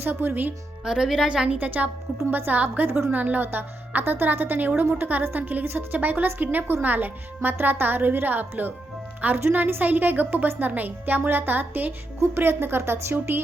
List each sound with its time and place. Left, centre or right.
0.0 s speech: right
0.9 s speech: centre
1.3 s a woman's voice: right
1.5 s speech: right
5.6 s a woman's voice: right
6.0 s speech: right